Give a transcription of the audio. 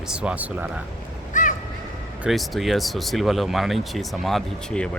విశ్వాసులారా, క్రీస్తు యేసు సిలువలో మరణించి సమాధి చేయబడి.